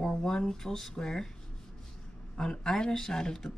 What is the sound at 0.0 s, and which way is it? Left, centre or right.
Speech, centre.